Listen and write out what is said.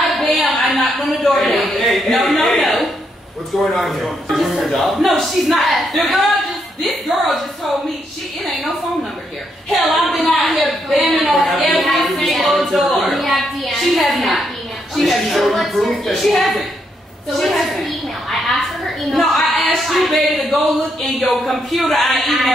Bam, I knocked on the door, baby. Hey, No, no, no. What's going on here? She's doing her job? No, she's not. This girl just told me it ain't no phone number here. Hell, I've been out here banging on every single door. We have DMs. She has not. Email. She has not. Show you proof that She hasn't. She So what's your hasn't. email? I asked for her email. No, I asked you, baby, to go look in your computer. I emailed.